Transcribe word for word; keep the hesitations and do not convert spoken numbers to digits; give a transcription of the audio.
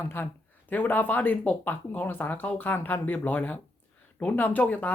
างท่าน เทวดาฟ้าดินปกปักคุ้มครองรักษาเข้าข้างท่านเรียบร้อยแล้ว หนุนนำโชคชะตา